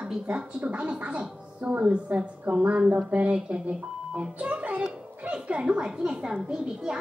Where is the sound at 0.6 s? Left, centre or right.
Right.